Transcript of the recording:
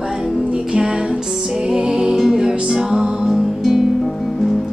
When you can't sing your song.